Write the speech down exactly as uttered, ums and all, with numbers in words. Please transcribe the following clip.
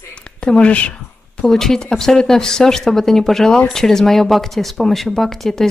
Ты можешь получить абсолютно все, что бы ты ни пожелал, через мое бхакти, с помощью бхакти. То есть.